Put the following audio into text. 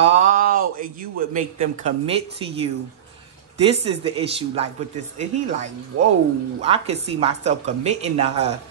Oh, and you would make them commit to you. This is the issue, like with this. And he like, whoa, I could see myself committing to her.